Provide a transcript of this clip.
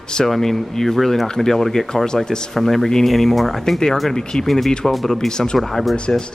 So, I mean, you're really not going to be able to get cars like this from Lamborghini anymore. I think they are going to be keeping the V12, but it'll be some sort of hybrid assist.